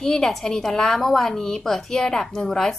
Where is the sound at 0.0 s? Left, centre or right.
Centre.